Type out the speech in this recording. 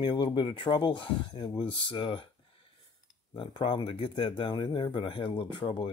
Me a little bit of trouble. It was not a problem to get that down in there, but I had a little trouble.